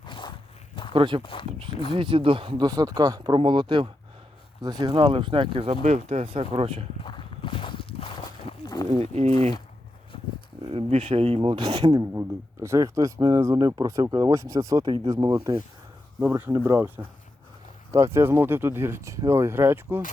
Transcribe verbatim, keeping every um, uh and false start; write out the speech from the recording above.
Коротше, звідси до, до садка промолотив, засігналив, шнеки забив, те все, коротше. І, і більше я її молотити не буду. Ще хтось мене дзвонив, просив, казав, вісімдесят сотих, йди змолоти. Добре, що не брався. Так, це я змолотив тут гірч... Ой, гречку.